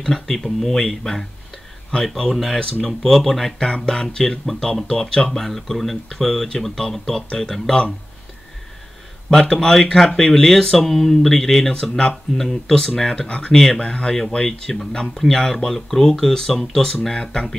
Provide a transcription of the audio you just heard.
ថ្នាក់ទី6បាទហើយបងអូនដែលសំណុំពរបងអាចតាមដានជាបន្តបន្ទាប់ចុះបាទលោកគ្រូនឹងធ្វើជាបន្តបន្ទាប់ទៅតែម្ដងបាទកុំឲ្យខាតពេលវេលាសូមរីករាយនឹងស្ដាប់និងទស្សនាទាំងអស់គ្នាបាទហើយអ្វីជាបណ្ដាំផ្ញើរបស់លោកគ្រូគឺសូមទស្សនាតាំងពី។